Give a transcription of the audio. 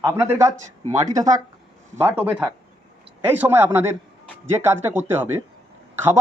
আপনাদের গাছ মাটিতে থাক বা টবে থাক, এই সময় আপনাদের যে কাজটা করতে হবে, খাবার।